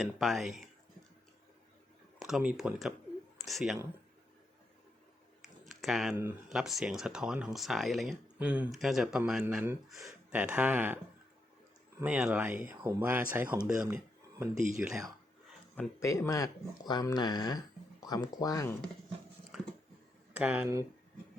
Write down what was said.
ยนไป ก็มีผลกับเสียง การรับเสียงสะท้อนของสายอะไรเงี้ย ก็จะประมาณนั้น แต่ถ้าไม่อะไร ผมว่าใช้ของเดิมเนี่ย มันดีอยู่แล้ว มันเป๊ะมาก ความหนา ความกว้าง การ